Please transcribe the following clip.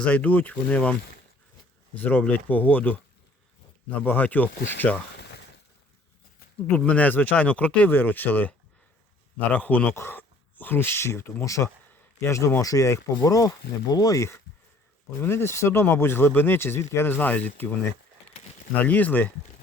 Зайдуть, вони вам зроблять погоду на багатьох кущах. Тут мене, звичайно, кроти виручили на рахунок хрущів, тому що я ж думав, що я їх поборов, не було їх. Вони десь все одно, мабуть, з глибини чи звідки, я не знаю, звідки вони налізли.